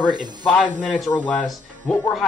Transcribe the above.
In 5 minutes or less, what we're